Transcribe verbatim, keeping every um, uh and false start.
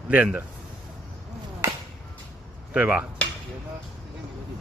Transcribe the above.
练的，对吧？